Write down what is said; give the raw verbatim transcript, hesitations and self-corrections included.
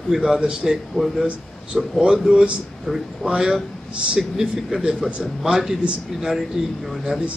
With other stakeholders. So all those require significant efforts and multidisciplinarity in your analysis.